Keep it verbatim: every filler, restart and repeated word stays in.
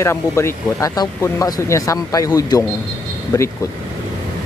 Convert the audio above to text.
Rambu berikut ataupun maksudnya sampai hujung berikut.